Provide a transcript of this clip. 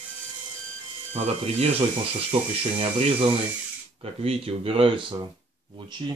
Надо придерживать, потому что шток еще не обрезанный. Как видите, убираются лучи.